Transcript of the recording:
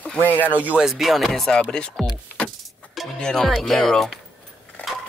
We ain't got no USB on the inside, but it's cool. We did on the Camaro.